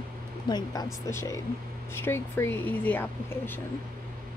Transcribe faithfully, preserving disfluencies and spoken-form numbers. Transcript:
Like, that's the shade. Streak free, easy application.